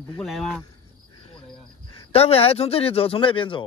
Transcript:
不过来吗？过来呀。待会还从这里走，从那边走。